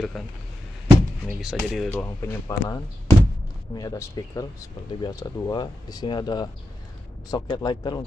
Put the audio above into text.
Kan. Ini bisa jadi ruang penyimpanan. Ini ada speaker seperti biasa dua. Di sini ada soket lighter.